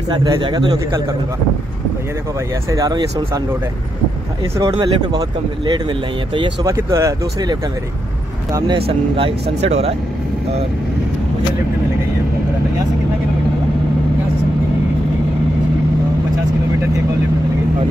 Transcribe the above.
साथ रह जाएगा तो जो कि कल करूँगा। तो ये देखो भाई ऐसे जा रहा हूँ, ये सुनसान रोड है, इस रोड में लिफ्ट बहुत कम लेट मिल रही है। तो ये सुबह की दूसरी लिफ्ट है मेरी। सामने सनसेट हो रहा है और मुझे लिफ्ट मिल गई है पोखरा। यहाँ से कितना किलोमीटर है? यहाँ से 50 किलोमीटर की एक और लिफ्ट मिल गई। और।